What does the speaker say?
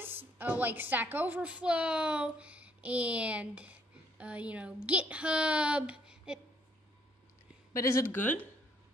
Like Stack Overflow and GitHub. But is it good?